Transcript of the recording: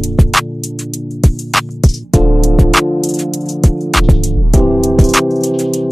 (no speech)